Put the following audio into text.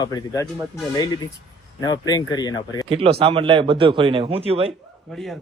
પડી હતી ગાડીમાંથી, મેં લઈ લીધી છે ને હવે પ્રેન્ક કરીએ એના પર. કેટલો સામાન લાવ્યો બધો ખોલી નાખ્યો. શું થયું ભાઈ? ઘડિયાળ.